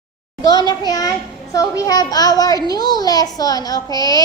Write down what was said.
Go na Kian. So we have our new lesson, okay?